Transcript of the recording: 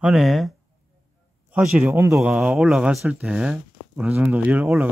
안에 화실이 온도가 올라갔을 때 어느 정도 열 올라가.